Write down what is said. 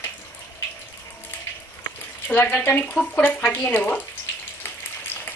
ছোলার ডালটা আমি খুব করে ফাটিয়ে নেব।